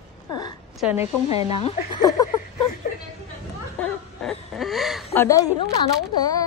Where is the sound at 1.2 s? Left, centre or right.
Left.